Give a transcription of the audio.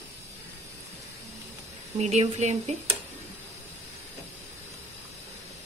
Medium flame पे।